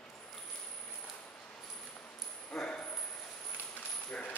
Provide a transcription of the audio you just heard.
Here.